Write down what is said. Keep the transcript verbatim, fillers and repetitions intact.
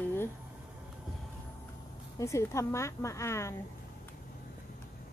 หนังสือธรรมะมาอ่าน